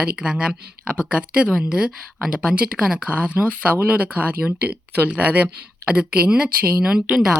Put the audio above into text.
விசாரிக்கிறாங்க. அப்போ கர்த்தர் வந்து அந்த பஞ்சத்துக்கான காரணம் சவுலோட காரியம்ன்ட்டு சொல்கிறாரு. அதுக்கு என்ன செய்யணுன்ட்டு.